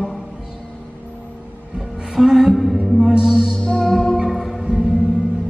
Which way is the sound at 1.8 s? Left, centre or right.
Centre.